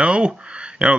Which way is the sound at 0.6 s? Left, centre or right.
Right.